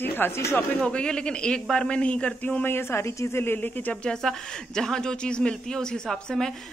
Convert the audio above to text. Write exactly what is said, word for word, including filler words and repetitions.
खासी शॉपिंग हो गई है, लेकिन एक बार मैं नहीं करती हूँ मैं ये सारी चीज़ें ले लेके, जब जैसा जहाँ जो चीज़ मिलती है उस हिसाब से मैं।